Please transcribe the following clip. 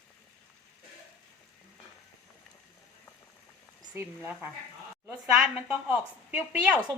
ซิมแล้วค่ะ รสชาติมันต้องออกเปรี้ยวๆ